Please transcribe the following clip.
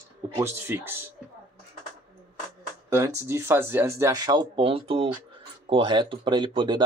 o postfix. Antes de achar o ponto correto para ele poder dar.